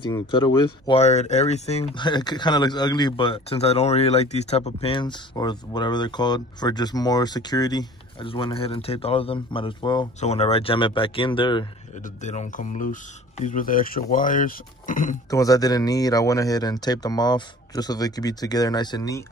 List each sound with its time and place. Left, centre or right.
0.0 s speech: centre
15.2 s speech: centre